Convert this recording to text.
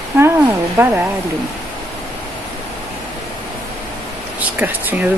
Ah, o baralho. As cartinhas.